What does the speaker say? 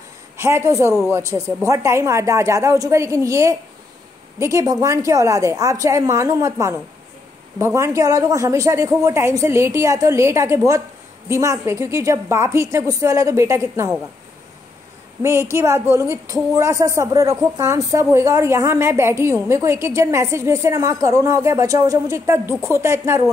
है तो ज़रूर वो अच्छे से। बहुत टाइम ज़्यादा हो चुका है, लेकिन ये देखिए भगवान की औलाद है, आप चाहे मानो मत मानो, भगवान की औलादों को हमेशा देखो वो टाइम से लेट ही आते हो, लेट आके बहुत दिमाग पे, क्योंकि जब बाप ही इतने गुस्से वाला है तो बेटा कितना होगा। मैं एक ही बात बोलूँगी, थोड़ा सा सब्र रखो, काम सब होएगा। और यहाँ मैं बैठी हूँ, मेरे को एक एक जन मैसेज भेजते ना, माँ कोरोना हो गया, बचाओ बचाओ, मुझे इतना दुख होता है, इतना रोना।